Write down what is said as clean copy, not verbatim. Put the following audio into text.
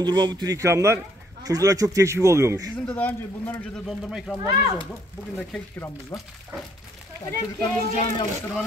Dondurma, bu tür ikramlar çocuklara çok teşvik oluyormuş. Bizim de daha önce, bundan önce de dondurma ikramlarımız oldu. Bugün de kek ikramımız var. Yani çocuklarımızı camiye alıştırmanın.